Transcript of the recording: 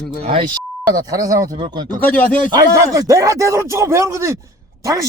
아이 씨, 나 다른 사람한테 배울 거니까. 여기까지 와세요. 아이, 잠깐, 내가 내 돈 주고 배우는 거지. 당신.